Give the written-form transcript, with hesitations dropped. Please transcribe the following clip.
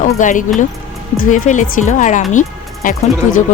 ও গাড়িগুলো ধুয়ে ফেলেছিল আর আমি এখন পুজো।